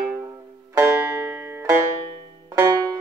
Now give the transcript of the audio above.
(no speech)